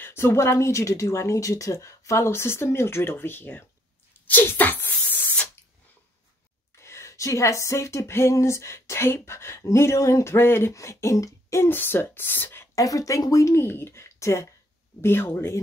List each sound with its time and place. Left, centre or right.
0.0 s speech: left
4.9 s a sound: left
6.8 s speech: left
12.7 s speech: left
13.7 s speech: left